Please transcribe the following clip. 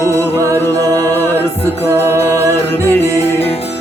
Duvarlar sıkar beni.